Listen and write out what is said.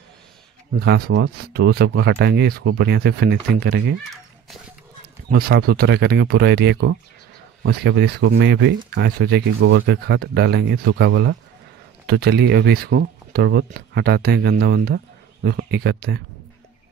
घास वास, तो वो सबको हटाएंगे, इसको बढ़िया से फिनिशिंग करेंगे और साफ़ सुथरा करेंगे पूरा एरिया को। उसके बाद इसको मैं भी आज सोचा कि गोबर का खाद डालेंगे सूखा वाला। तो चलिए अभी इसको थोड़ा बहुत हटाते हैं, गंदा वंदा ये करते हैं।